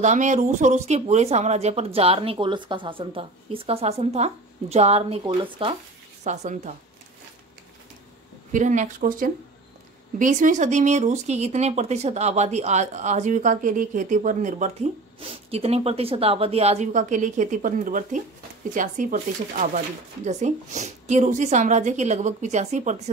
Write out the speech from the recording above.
में रूस और उसके पूरे साम्राज्य पर जार निकोलस का शासन था। किसका शासन था? जार निकोलस का शासन था। फिर है नेक्स्ट क्वेश्चन, 20वीं सदी में रूस की कितने प्रतिशत आबादी आजीविका के लिए खेती पर निर्भर थी? कितने प्रतिशत आबादी आजीविका के लिए खेती पर निर्भर थी? 85% आबादी। जैसे कि रूसी साम्राज्य की लगभग 85%